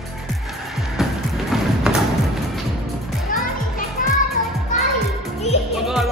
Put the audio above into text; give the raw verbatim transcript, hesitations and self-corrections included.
No niin, sä kaadoit kaikki.